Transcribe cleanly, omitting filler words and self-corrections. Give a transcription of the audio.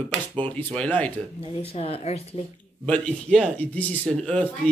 Passport Israelite. That is earthly. But this is an earthly.